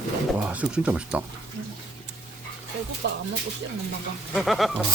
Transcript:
와, 새우 진짜 맛있다. 배고파 안 먹고 씹 못 먹어.